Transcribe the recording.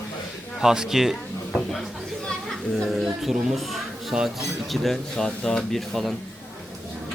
Husky turumuz saat 2'de, saat daha 1 falan.